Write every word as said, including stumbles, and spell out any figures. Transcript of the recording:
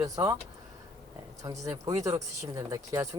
그래서 정지선이 보이도록 쓰시면 됩니다. 기하.